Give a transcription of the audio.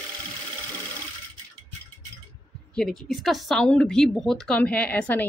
ये देखिए, इसका साउंड भी बहुत कम है, ऐसा नहीं।